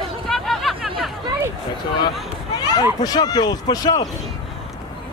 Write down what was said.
Hey, push up, girls, push up.